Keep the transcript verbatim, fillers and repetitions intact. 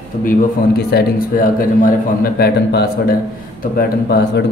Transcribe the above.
तो Vivo phone की settings पे आकर जो हमारे फ़ोन में पैटर्न पासवर्ड है तो पैटर्न पासवर्ड।